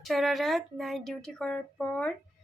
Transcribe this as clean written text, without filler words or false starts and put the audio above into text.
সারা রাত night duty করার পর।